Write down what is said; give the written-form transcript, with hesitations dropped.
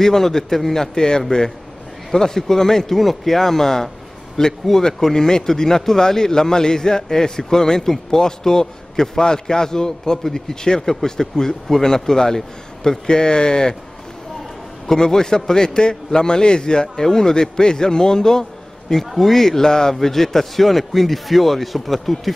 Coltivano determinate erbe, però sicuramente uno che ama le cure con i metodi naturali, la Malesia è sicuramente un posto che fa al caso proprio di chi cerca queste cure naturali, perché come voi saprete la Malesia è uno dei paesi al mondo in cui la vegetazione, quindi i fiori, soprattutto i